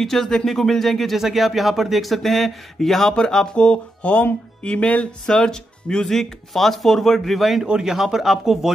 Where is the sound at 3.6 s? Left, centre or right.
Left.